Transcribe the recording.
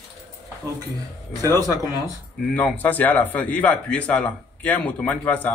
Ok. C'est là où ça commence? Non, ça c'est à la fin. Il va appuyer ça là. Il y a un motoman qui va